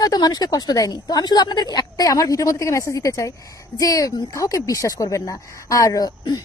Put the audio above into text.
হয়তো মানুষকে কষ্ট দেয়নি। তো আমি শুধু আপনাদের একটাই আমার ভিডিওর মধ্যে থেকে মেসেজ দিতে চাই যে কাউকে বিশ্বাস করবেন না। আর।